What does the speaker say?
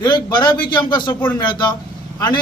ह्यो एक बऱ्यापैकी आमकां सपोर्ट मेळटा आनी.